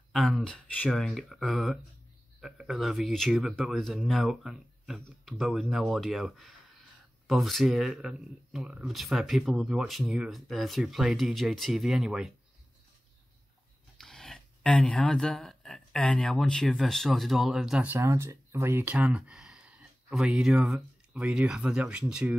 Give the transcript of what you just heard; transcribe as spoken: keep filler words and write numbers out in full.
And showing uh, all over YouTube, but with no, but with no audio. But obviously, uh, to be fair, people will be watching you uh, through Play D J T V anyway. Anyhow, that anyhow, once you've uh, sorted all of that out, where you can, where you do have, where you do have the option to.